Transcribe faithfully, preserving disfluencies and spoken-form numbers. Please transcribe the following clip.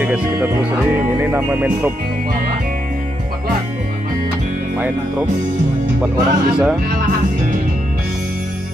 Oke guys, kita telusuri. Ini nama main trop. Main trop empat orang bisa.